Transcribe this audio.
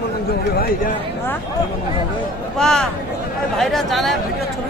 হ্যাঁ? ভাইরা জানায় ভিডিও ছবি।